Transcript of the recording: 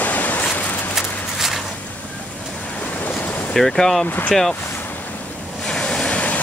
Here it comes, watch out.